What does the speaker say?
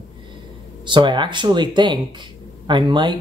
So I actually think I might